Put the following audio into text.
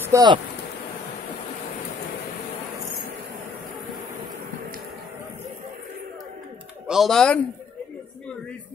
Stuff. Well done.